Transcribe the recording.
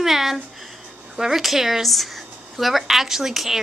Man, whoever cares, whoever actually cares.